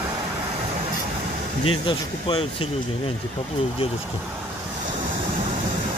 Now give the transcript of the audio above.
Здесь даже купаются люди. Гляньте, поплыл дедушка.